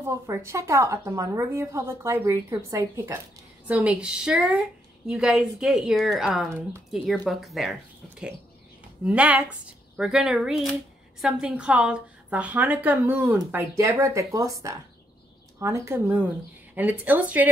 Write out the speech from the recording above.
For checkout at the Monrovia Public Library curbside pickup. So make sure you guys get your book there. Okay. Next, we're gonna read something called The Hanukkah Moon by Deborah DaCosta. Hanukkah Moon. And it's illustrated